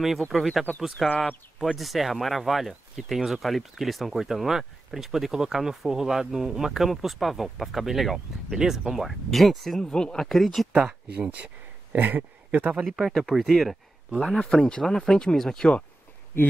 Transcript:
Também vou aproveitar para buscar pó de serra, maravalha, que tem os eucaliptos que eles estão cortando lá, pra gente poder colocar no forro lá, uma cama pros pavão, pra ficar bem legal. Beleza? Vambora. Gente, vocês não vão acreditar, gente. Eu tava ali perto da porteira, lá na frente mesmo, aqui, ó. E